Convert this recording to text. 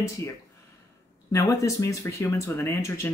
To you. Now, what this means for humans with an androgen